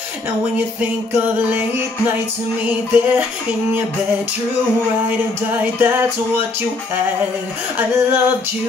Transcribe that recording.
Now when you think of late nights and me there in your bed, true ride or die, that's what you had. I loved you.